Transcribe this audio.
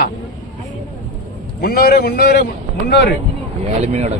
300 300 300. 7 மீன்.